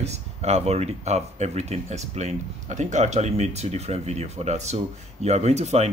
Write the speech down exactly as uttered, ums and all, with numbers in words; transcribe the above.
I have already have everything explained. I think I actually made two different videos for that. So you are going to find